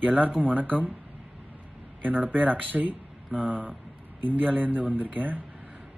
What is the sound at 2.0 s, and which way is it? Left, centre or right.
Speech, right.